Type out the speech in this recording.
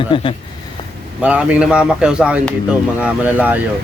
Maraming namamakyaw sa akin dito, mga malalayo.